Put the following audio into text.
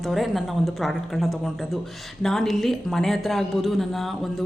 ನನ್ನ ಒಂದು ಪ್ರಾಡಕ್ಟ್ಗಳನ್ನ ತೊಗೊಂಡಿರೋದು. ನಾನಿಲ್ಲಿ ಮನೆ ಹತ್ರ ಆಗ್ಬೋದು, ನನ್ನ ಒಂದು.